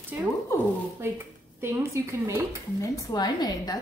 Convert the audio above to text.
Too. Ooh. Like things you can make. Mint limeade.